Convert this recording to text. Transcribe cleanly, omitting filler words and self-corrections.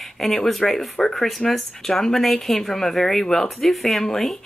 And it was right before Christmas. JonBenét came from a very well-to-do family.